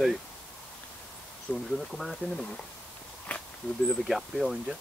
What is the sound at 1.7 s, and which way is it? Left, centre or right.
Speech, centre.